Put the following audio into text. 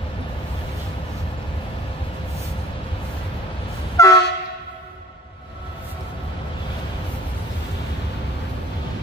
(no speech)